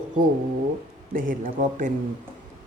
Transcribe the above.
โห ได้เห็นแล้วก็เป็น